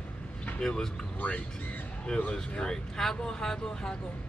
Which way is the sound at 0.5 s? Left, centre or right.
Left.